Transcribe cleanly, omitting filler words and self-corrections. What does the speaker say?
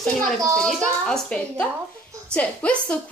Animale preferito? Aspetta. C'è questo.